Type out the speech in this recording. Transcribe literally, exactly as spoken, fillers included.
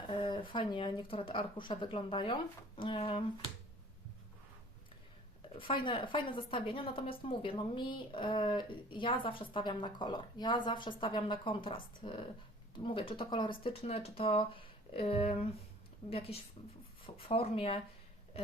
Fajnie niektóre te arkusze wyglądają. Fajne, fajne zestawienia, natomiast mówię, no mi, ja zawsze stawiam na kolor, ja zawsze stawiam na kontrast. Mówię, czy to kolorystyczny, czy to w jakiejś formie.